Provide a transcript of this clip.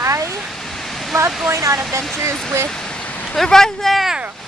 I love going on adventures with, they're right there.